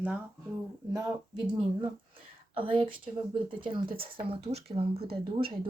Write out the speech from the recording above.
На відмінно. Але якщо ви будете тягнути це самотужки, вам буде дуже і